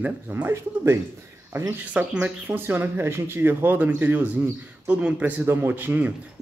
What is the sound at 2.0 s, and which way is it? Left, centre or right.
Speech, centre.